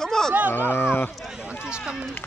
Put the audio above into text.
Come on. Monkey's coming.